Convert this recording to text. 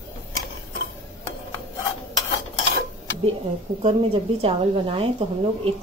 cooker में जब भी चावल बनाएं तो हम लोग एक